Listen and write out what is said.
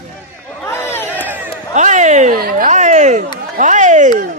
Ae, ae, ae.